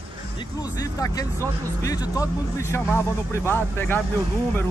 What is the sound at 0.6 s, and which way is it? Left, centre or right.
Speech, centre.